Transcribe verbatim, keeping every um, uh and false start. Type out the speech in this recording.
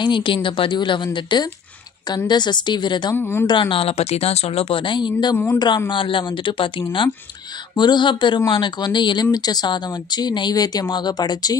இன்னைக்கு இந்த பதிவில் வந்துட்டு கந்த சஷ்டி விரதம் மூன்றாம் நாளை பற்றி தான் சொல்ல போகிறேன். இந்த மூன்றாம் நாளில் வந்துட்டு பார்த்திங்கன்னா முருகப்பெருமானுக்கு வந்து எலுமிச்சை சாதம் வச்சு நைவேத்தியமாக படைச்சி.